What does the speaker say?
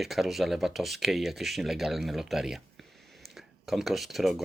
Karuzele VAT-owskie i jakieś nielegalne loterie. Konkurs, który